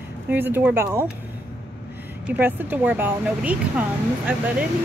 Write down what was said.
There's a doorbell. You press the doorbell, nobody comes. I've been in